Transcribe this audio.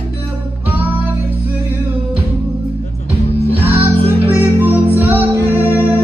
Never bargained for you. Lots of people talking.